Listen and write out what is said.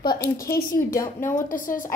But in case you don't know what this is,